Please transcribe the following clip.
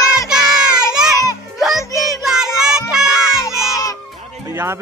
यहाँ।